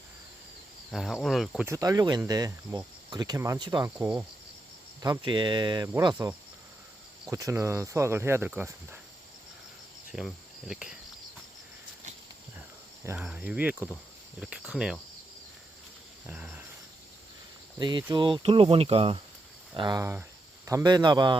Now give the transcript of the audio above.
오늘 고추 따려고 했는데 뭐 그렇게 많지도 않고 다음 주에 몰아서 고추는 수확을 해야 될 것 같습니다. 지금 이렇게, 야, 이 위에 거도 이렇게 크네요. 근데 이게 쭉 둘러보니까 담배나방.